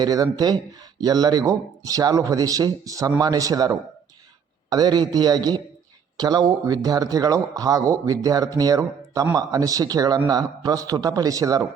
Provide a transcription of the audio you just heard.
ಸೇರಿದಂತೆ ಎಲ್ಲರಿಗೂ ಶಾಲು ಹೊದಿಸಿ ಸನ್ಮಾನಿಸಿದರು. ಅದೇ ರೀತಿಯಾಗಿ ಕೆಲವು ವಿದ್ಯಾರ್ಥಿಗಳು ಹಾಗೂ ವಿದ್ಯಾರ್ಥಿನಿಯರು ತಮ್ಮ ಅನಿಸಿಕೆಗಳನ್ನು ಪ್ರಸ್ತುತಪಡಿಸಿದರು.